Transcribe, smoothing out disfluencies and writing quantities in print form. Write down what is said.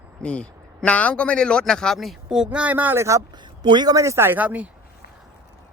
นี่ น้ำก็ไม่ได้ลดนะครับ นี่ปลูกง่ายมากเลยครับ ปุ๋ยก็ไม่ได้ใส่ครับนี่